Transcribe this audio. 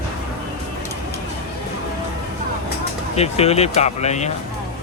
รีบซื้อรีบกลับอะไรเงี้ย